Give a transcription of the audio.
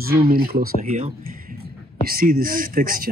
Zoom in closer here, you see this texture.